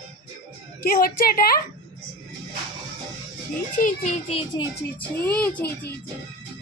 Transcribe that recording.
কি হচ্ছে এটা? ছি ছি ছি ছি ছি ছি ছি ছি ছি ছি।